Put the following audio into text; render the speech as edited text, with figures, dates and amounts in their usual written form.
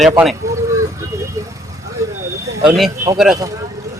પાણી. અવની, શું કરે છો?